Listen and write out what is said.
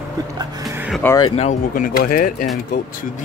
All right, now we're gonna go ahead and go to the